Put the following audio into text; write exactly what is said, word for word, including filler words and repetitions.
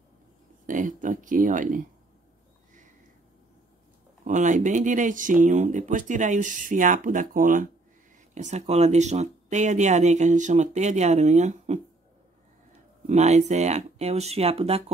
Certo? Aqui, olha. Cola aí bem direitinho. Depois tira aí os fiapos da cola. Essa cola deixa uma teia de aranha, que a gente chama teia de aranha. Mas é, é os fiapos da cola.